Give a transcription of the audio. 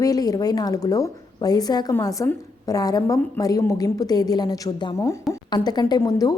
2024లో వైశాఖ మాసం ప్రారంభం మరియు ముగింపు తేదీలను చూద్దాము. అంతకంటే ముందు.